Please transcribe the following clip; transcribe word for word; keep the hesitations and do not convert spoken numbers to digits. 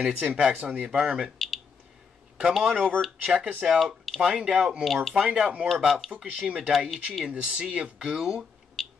And its impacts on the environment. Come on over, check us out, find out more, find out more about Fukushima Daiichi and the Sea of Goo.